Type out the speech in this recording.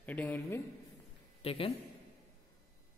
Reading will be taken.